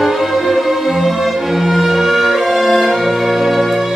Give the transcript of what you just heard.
(no speech)